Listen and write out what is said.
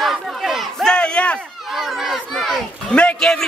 Say yes. Make every